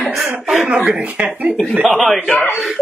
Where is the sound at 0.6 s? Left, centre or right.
Right.